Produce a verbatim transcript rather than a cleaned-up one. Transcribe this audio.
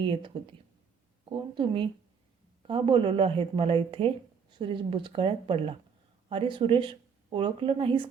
येत होती. कोण तुम्ही? का बोलवलं आहेत मला इथे? सुरेश बुचकळ्यात पडला. अरे सुरेश, ओळखलं नाहीस?